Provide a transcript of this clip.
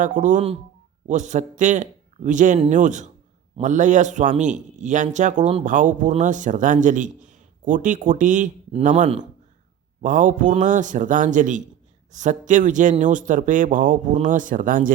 कडून व सत्य विजय न्यूज मल्लय्या स्वामी यांच्याकडून भावपूर्ण श्रद्धांजली, कोटी कोटी नमन, भावपूर्ण श्रद्धांजली. सत्यविजय न्यूजतर्फे भावपूर्ण श्रद्धांजली.